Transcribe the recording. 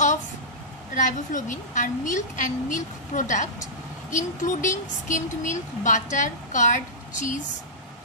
Of riboflavin are milk and milk product including skimmed milk, butter, curd, cheese.